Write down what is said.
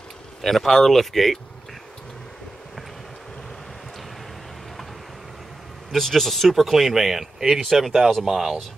And a power lift gate. This is just a super clean van, 87,000 miles.